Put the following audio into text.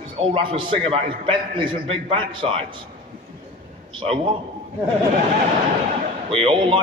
All Rasmus sing about is Bentleys and big backsides. So what? We all like.